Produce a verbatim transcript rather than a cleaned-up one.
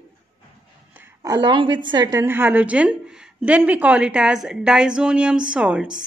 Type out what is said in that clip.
along with certain halogen, then we call it as diazonium salts.